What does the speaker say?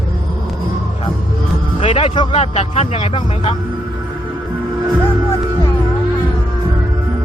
ครับ เคยได้โชคลาภจากท่านยังไงบ้างไหมครับ เมื่องวดที่แล้วมา